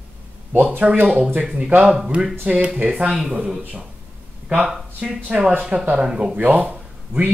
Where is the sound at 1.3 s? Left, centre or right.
Right.